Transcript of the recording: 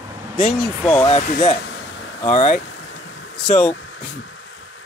Then you fall after that. All right? So